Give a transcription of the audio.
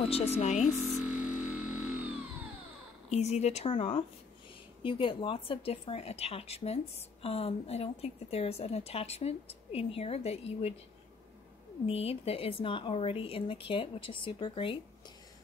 Which is nice. Easy to turn off. You get lots of different attachments. I don't think that there's an attachment in here that you would need that is not already in the kit, which is super great.